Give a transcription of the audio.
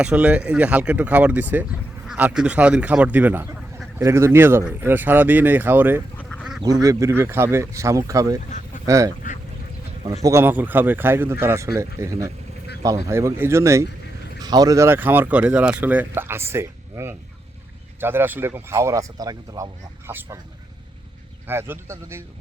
আসলে এই যে হালকা একটু খাবার দিছে, আর কিন্তু সারাদিন খাবার দিবে না, এরা কিন্তু নিয়ে যাবে। এরা সারাদিন এই হাওরে ঘুরবে বিরবে, খাবে, শামুক খাবে, হ্যাঁ মানে পোকামাকড় খাবে, খায় কিন্তু তারা আসলে এখানে পালন হয়। এবং এই জন্যেই হাওরে যারা খামার করে, যারা আসলে আছে, যাদের আসলে এরকম হাওর আছে, তারা কিন্তু লাভবান হাঁস পালনে। হ্যাঁ, যদি।